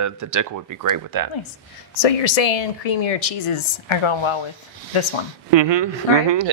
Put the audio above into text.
The Dickel would be great with that. Nice. So you're saying creamier cheeses are going well with this one? Mm-hmm. Right.